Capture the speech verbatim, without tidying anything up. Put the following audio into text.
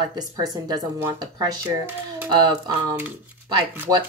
Like this person doesn't want the pressure of um, like what